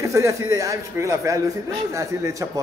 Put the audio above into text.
Que soy así de, ay, película fea, Lucy, no, así le echa por.